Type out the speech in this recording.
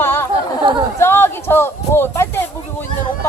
저기 저 빨대 물고 있는 오빠.